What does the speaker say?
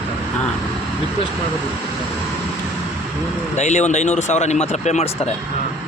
Request ಮಾಡೋದು. Daily ಒಂದು 500,000 ನಿಮ್ಮ ಹತ್ರ ಪೇ ಮಾಡಿಸ್ತಾರೆ. ಹಾಂ.